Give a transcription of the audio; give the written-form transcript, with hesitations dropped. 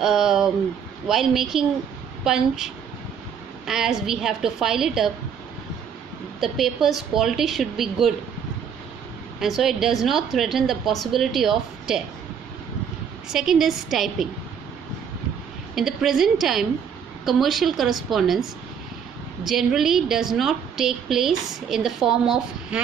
While making punch, as we have to file it up, the paper's quality should be good, and so it does not threaten the possibility of tear. Second is typing. In the present time, commercial correspondence generally does not take place in the form of